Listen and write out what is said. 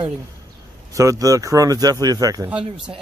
Hurting. So the corona's definitely affecting. 100%.